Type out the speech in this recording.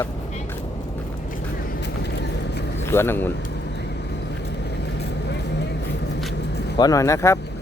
สวนองุ่น ขอหน่อยนะครับ